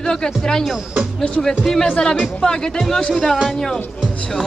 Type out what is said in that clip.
Qué extraño. No subestimes a la avispa que tengo su tamaño.